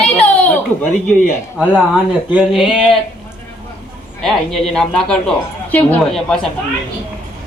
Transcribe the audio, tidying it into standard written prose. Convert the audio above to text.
લઈ લો. બધું ભરી ગયું યાર. અલા આને કે નહીં. એ અહીંયા જઈને આમ ના કરતો. કેમ કરો? અહીંયા પાછા.